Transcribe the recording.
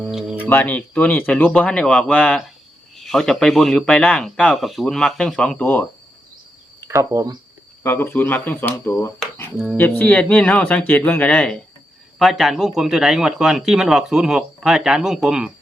บาดนี้ตัวนี้สรุปบ่ทันได้ออกว่า เขาจะไปบนหรือไปล่าง 9 กับ 0 มักทั้งสองตัว ครับผม 9 กับ 0 มักทั้งสองตัว เอฟซีแอดมินเฮาสังเกตเบิ่งก็ได้ พระอาจารย์วงกลมตัวใดงวดก่อนที่มันออก 06 พระอาจารย์วงกลม